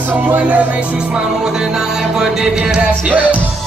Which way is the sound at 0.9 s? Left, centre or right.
Centre.